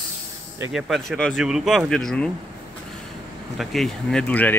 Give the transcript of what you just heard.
Як я перший раз її в руках держу, ну, такий не дуже.